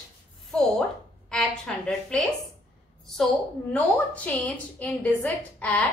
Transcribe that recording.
4 at 100 place. So no change in digit at.